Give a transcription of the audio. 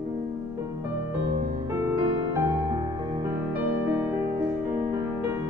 (no speech)